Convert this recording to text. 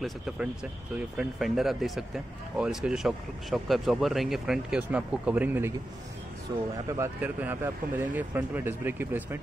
ले सकते हैं फ्रंट से। तो ये फ्रंट फेंडर आप देख सकते हैं और इसके जो शॉक का एब्जॉर्बर रहेंगे फ्रंट के, उसमें आपको कवरिंग मिलेगी। सो यहाँ पे बात करें तो यहाँ पे आपको मिलेंगे फ्रंट में डिस्क ब्रेक की प्लेसमेंट।